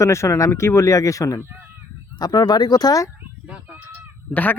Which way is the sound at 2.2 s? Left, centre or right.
Left.